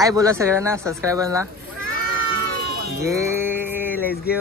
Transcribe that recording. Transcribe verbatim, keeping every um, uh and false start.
काय बोला सगळ्यांना, सबस्क्रायबरला. ये, let's go.